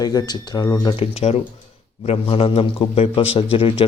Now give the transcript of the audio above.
పైగా చిత్రాల్లో నటించారు. బ్రహ్మానందంకు బైపాస్ సర్జరీ.